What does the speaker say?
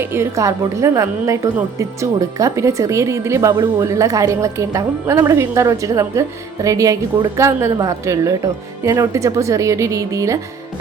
ഈ ഒരു കാർഡ്ബോർഡിൽ നന്നായിട്ടൊന്ന് ഒട്ടിച്ച് കൊടുക്കുക. പിന്നെ ചെറിയ രീതിയിൽ ബബിൾ പോലുള്ള കാര്യങ്ങളൊക്കെ ഉണ്ടാകും. അത് നമ്മുടെ ഫിംഗർ വെച്ചിട്ട് നമുക്ക് റെഡിയാക്കി കൊടുക്കാവുന്നത് മാത്രമേ ഉള്ളൂ കേട്ടോ. ഞാൻ ഒട്ടിച്ചപ്പോൾ ചെറിയൊരു രീതിയിൽ